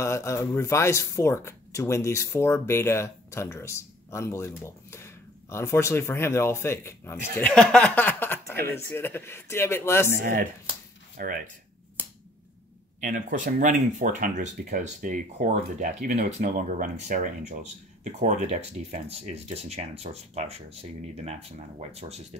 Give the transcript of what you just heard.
A revised fork to win these 4 beta Tundras. Unbelievable. Unfortunately for him, they're all fake. No, I'm just kidding. Damn it, Les. Mad. All right. And of course, I'm running 4 Tundras because the core of the deck, even though it's no longer running Serra Angels, the core of the deck's defense is Disenchant and Swords to Plowshares, so you need the maximum amount of white sources to